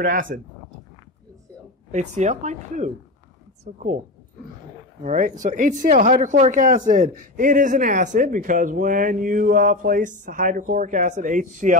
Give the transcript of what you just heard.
Acid? HCl. HCl? Mine too. That's so cool. All right, so HCl, hydrochloric acid. It is an acid because when you place hydrochloric acid, HCl,